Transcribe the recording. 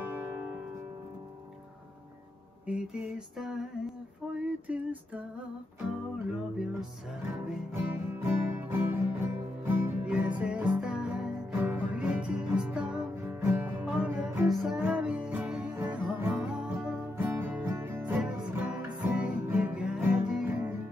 It is time for you to stop all of your sobbing. Yes, it's time for you to stop all of your sobbing. Oh, there's one thing you gotta do.